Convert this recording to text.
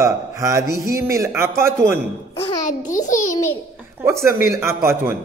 هذه ملعقة. هذه ملعقة. What's a mil'aqatun?